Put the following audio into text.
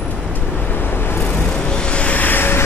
(no speech)